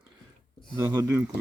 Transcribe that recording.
За годинку.